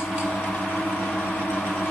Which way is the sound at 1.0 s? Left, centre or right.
Centre.